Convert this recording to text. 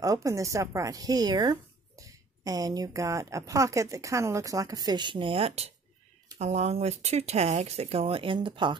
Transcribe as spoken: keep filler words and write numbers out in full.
Open this up right here, and you've got a pocket that kind of looks like a fishnet, along with two tags that go in the pocket.